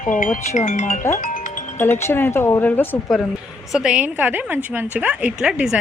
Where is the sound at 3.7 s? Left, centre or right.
Centre.